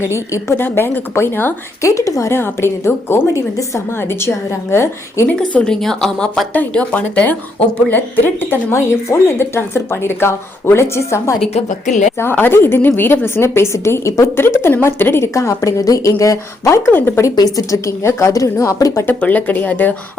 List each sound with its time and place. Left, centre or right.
0.0 s speech: left
1.8 s a woman's voice: left
2.3 s speech: left
4.7 s speech: left
5.4 s speech: centre
6.5 s speech: left
8.7 s speech: left
12.2 s speech: left
15.4 s a woman's voice: left
16.9 s speech: left
17.7 s a woman's voice: left
19.0 s speech: left